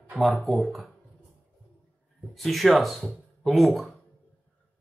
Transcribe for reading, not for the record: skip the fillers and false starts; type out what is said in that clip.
морковка. Сейчас лук.